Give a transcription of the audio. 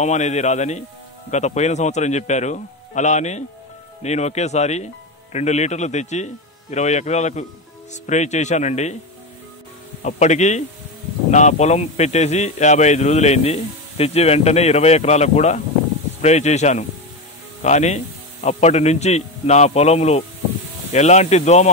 అనేది రాదని గత పోయిన సంవత్సరం చెప్పారు. అలా అని నేను ఒకేసారి 2 లీటర్లు తెచ్చి 20 ఎకరాలకు స్ప్రే చేశానండి. అప్పటికి నా పొలం పెట్టేసి 55 రోజులైంది. తెచ్చి వెంటనే 20 ఎకరాలకు కూడా స్ప్రే చేశాను. కానీ అప్పటి నుంచి నా పొలంలో ఎలాంటి దోమ